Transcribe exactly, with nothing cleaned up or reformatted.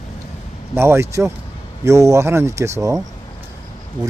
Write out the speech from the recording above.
나와 있죠? 여호와 하나님께서.